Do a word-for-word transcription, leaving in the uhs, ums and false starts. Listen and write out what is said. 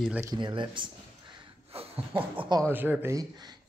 You licking your lips. Oh, Sherpy.